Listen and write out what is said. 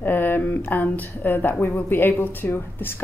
And that we will be able to discuss.